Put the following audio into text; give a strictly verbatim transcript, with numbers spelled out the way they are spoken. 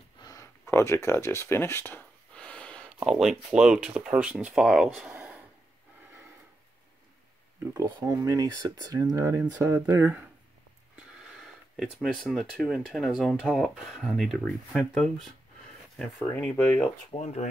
Project I just finished. I'll link below to the person's files. Google Home Mini sits in right inside there. It's missing the two antennas on top. I need to reprint those. And for anybody else wondering,